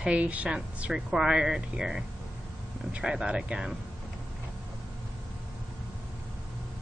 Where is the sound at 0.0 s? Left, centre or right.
Centre.